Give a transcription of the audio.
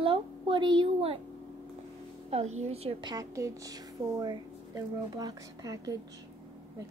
Hello, what do you want? Oh, here's your package for the Roblox package.